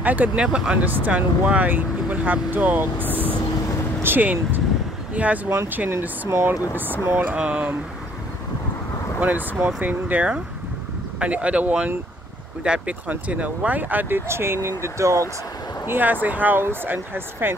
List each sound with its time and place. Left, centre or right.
0.0 s speech: right
3.1 s speech: left
4.0 s speech: right
5.9 s speech: right
6.9 s speech: right
7.3 s speech: centre
9.2 s speech: right
15.9 s speech: right